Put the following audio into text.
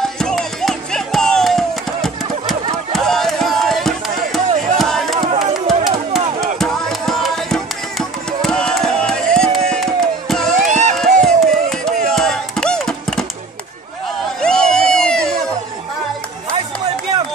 Hai să mai bem!